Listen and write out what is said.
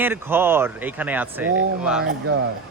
ঘর এখানে আছে। Oh my God.